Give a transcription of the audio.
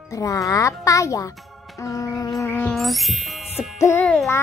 Berapa ya? 11.